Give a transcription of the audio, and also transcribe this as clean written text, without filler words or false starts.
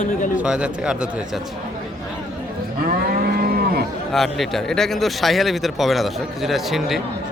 6 দাঁত থেকে 8 দাঁত হয়েছে। আচ্ছা, 8 লিটার। এটা কিন্তু শাহিওয়ালের ভিতরে পাবে না দর্শক, কিছুটা ছিন্ডি।